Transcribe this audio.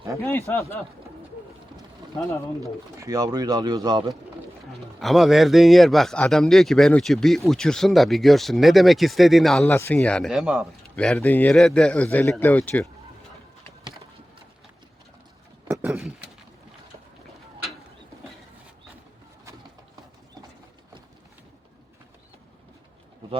Neyse al al. Al al onu da. Şu yavruyu da alıyoruz abi. Ama verdiğin yer bak adam diyor ki ben bir uçursun da bir görsün. Ne demek istediğini anlasın yani. Değil mi abi? Verdiğin yere de özellikle uçur. Bu da